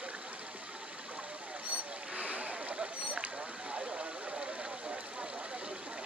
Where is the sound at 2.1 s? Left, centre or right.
Right.